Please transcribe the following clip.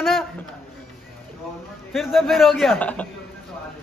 ना, फिर से फिर हो गया।